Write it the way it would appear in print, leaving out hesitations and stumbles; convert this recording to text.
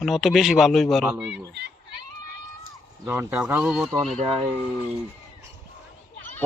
মানে অত বেশি ভালোই বড়। ভালো হইব। যখন টেলকা করবো তখন এটা এই।